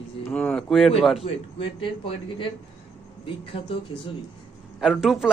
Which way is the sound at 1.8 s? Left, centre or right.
Centre.